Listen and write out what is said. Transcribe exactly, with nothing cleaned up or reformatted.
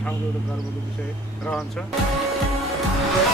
ठाउँको एउटा गर्वको विषय रहन्छ।